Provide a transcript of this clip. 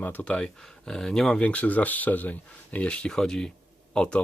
Ma tutaj, nie mam większych zastrzeżeń, jeśli chodzi o to.